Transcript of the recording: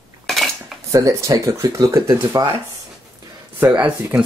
So let's take a quick look at the device. So as you can